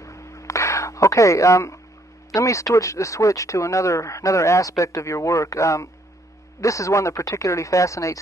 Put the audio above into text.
Okay, let me switch to another aspect of your work. This is one that particularly fascinates